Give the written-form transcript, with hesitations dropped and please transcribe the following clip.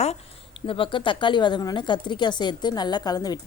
இந்த பக்கம் தக்காளி வதங்கினோடனே கத்திரிக்காய் சேர்த்து நல்லா கலந்து விட்டு.